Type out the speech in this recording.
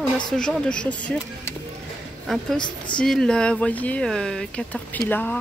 On a ce genre de chaussures un peu style, vous voyez, Caterpillar.